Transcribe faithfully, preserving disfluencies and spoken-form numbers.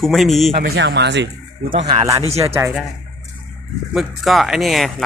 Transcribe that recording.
กูไม่มี มันไม่ใช่เอามาสิกูต้องหาร้านที่เชื่อใจได้ มึงก็ไอ้นี่ไง